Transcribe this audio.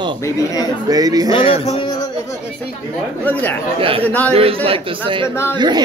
Baby hands. Baby hands. Look at that. Yeah, That's a right there. yours like the same. Your